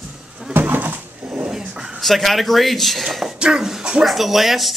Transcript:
Yeah. Psychotic Rage. It's the last.